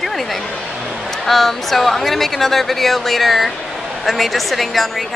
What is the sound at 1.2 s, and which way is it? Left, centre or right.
Speech, centre.